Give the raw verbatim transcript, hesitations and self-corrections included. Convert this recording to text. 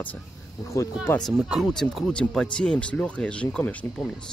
Выходит купаться. Мы крутим, крутим, потеем с Лехой, с Женьком, я ж не помню.